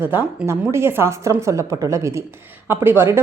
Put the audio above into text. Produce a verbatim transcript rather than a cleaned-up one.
அதுதான் நம்முடைய சாஸ்திரம் சொல்லப்பட்டுள்ள விதி. அப்படி வருடம்.